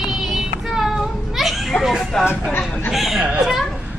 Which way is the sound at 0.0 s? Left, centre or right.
Centre.